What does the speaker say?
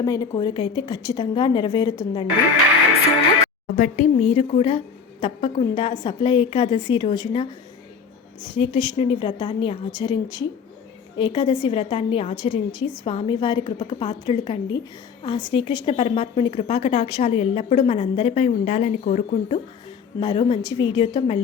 కోరిక అయితే ఖచ్చితంగా నెరవేరుతుందండి. కాబట్టి మీరు కూడా తప్పకుండా సఫల ఏకాదశి రోజున శ్రీకృష్ణుని వ్రతాన్ని ఆచరించి, ఏకాదశి వ్రతాన్ని ఆచరించి స్వామివారి కృపకు పాత్రులు కండి. ఆ శ్రీకృష్ణ పరమాత్ముని కృపాకటాక్షాలు ఎల్లప్పుడూ మనందరిపై ఉండాలని కోరుకుంటూ మరో మంచి వీడియోతో మళ్ళీ.